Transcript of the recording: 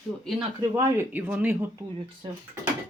І накриваю, і вони готуються.